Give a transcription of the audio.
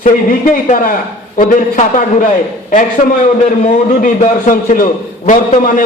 সেই দিকেই তারা ওদের ছাতা ঘুরায়। একসময় ওদের মওদুদী দর্শন ছিল, বর্তমানে।